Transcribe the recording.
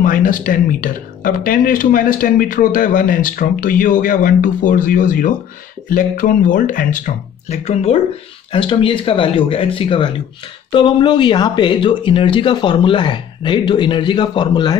-10 metre। अब 10 raise to -10 metre होता है 1 एंगस्ट्रॉम, तो ये हो गया 12400 electron volt angstrom, electron volt angstrom, ये इसका वैल्यू हो गया, HC का वैल्यू। तो अब हम लोग यहाँ पे जो एनर्जी का फॉर्मूला है, राइट, जो एनर्जी का फॉर्मूला है।